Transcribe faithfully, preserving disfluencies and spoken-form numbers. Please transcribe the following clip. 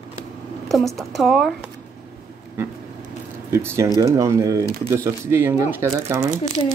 Thomas Tatar. Mm. Deux petits Young Guns. Là, on a une coupe de sortie des Young Guns jusqu'à date quand même.